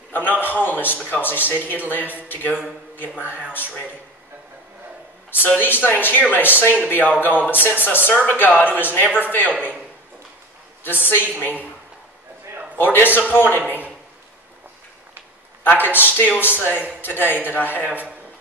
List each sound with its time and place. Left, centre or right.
0.1 s speech: left
5.4 s speech: left
10.8 s a woman's voice: left
11.1 s speech: right
12.7 s a man's voice: left
15.6 s speech: left